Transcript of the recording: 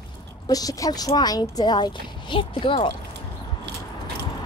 But she kept trying to, like, hit the girl.